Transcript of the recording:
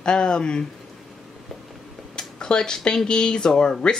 clutch thingies or wrist.